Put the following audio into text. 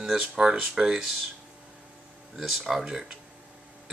In this part of space, this object.